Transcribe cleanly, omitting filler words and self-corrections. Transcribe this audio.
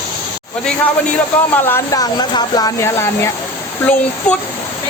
สวัสดีครับวันนี้เราก็มาร้านดังนะครับ ร้านเนี้ยลุงปุ๊ด